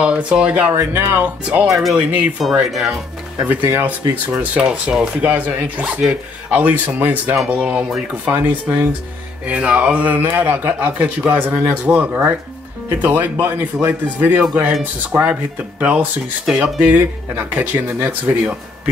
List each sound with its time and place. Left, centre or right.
0.0 s speech: centre
0.7 s speech: right
1.7 s speech: centre
3.4 s speech: right
4.3 s speech: centre